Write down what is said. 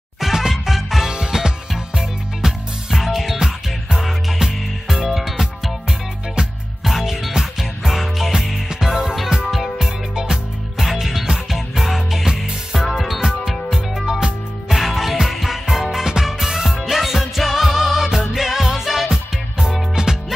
Listen to the music.